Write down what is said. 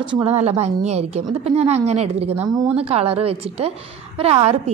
കുറച്ചും കൂടെ നല്ല ഭംഗിയായിരിക്കും. ഇതിപ്പോൾ ഞാൻ അങ്ങനെ എടുത്തിരിക്കുന്നത് 3 കളറ് വെച്ചിട്ട് ഒരു 6.